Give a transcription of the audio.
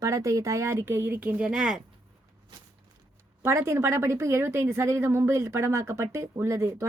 படத்தை தயாரிக்க இருக்கின்றனர். படத்தின் படப்பிடிப்பு 75% மும்பையில் படமாக்கப்பட்டு உள்ளது.